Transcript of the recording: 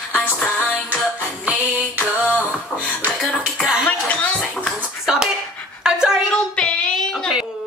Oh my god. Stop it. I'm sorry. Little bang. Okay.